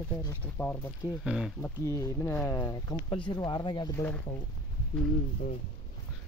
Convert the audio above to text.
ಎಷ್ಟು ಪವರ್ ಬರ್ತಿ. ಮತ್ತು ಈ ಇದನ್ನ ಕಂಪಲ್ಸರಿ ವಾರದಾಗ ಎರಡು ಬೆಳಿಬೇಕು ಅವು. ಹ್ಞೂ.